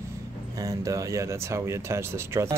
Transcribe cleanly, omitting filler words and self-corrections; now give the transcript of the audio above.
And yeah, that's how we attach the struts.